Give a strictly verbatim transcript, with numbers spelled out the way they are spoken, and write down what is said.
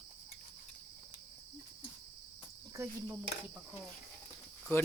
เคยกินบะหมี่ขี้ปลาคอ